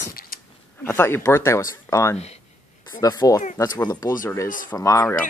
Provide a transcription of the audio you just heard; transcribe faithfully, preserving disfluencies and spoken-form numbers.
I thought your birthday was on the fourth. That's where the blizzard is for Mario.